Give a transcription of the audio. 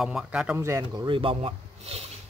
Cá trống gen của Ribon á.